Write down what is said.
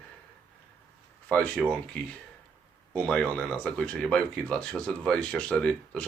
Chwal się łąki umajone na zakończenie majówki 2024.